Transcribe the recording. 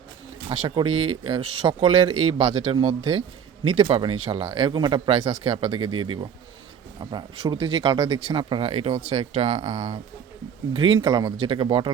আশা করি সকলের এই বাজেটের মধ্যে নিতে পারবেন ইনশাল্লাহ। এরকম একটা প্রাইস আজকে আপনাদেরকে দিয়ে দিব। আপনারা শুরুতে যে কালারটা দেখছেন আপনারা, এটা হচ্ছে একটা গ্রিন কালার মধ্যে, যেটাকে বটল।